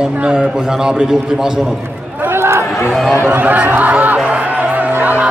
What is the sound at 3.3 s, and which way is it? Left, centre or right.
Speech, right.